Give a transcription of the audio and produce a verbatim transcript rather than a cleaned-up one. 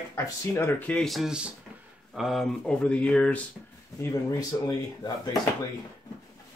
I've seen other cases um, over the years, even recently, that basically